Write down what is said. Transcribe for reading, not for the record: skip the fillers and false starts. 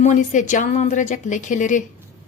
Limon ise canlandıracak, lekeleri.